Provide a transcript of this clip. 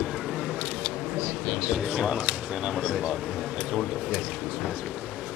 Sena Medal Park. I told you. Yes.